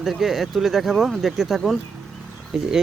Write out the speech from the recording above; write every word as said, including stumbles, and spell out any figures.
আপনাদেরকে তুলে দেখাবো, দেখতে থাকুন। এই যে।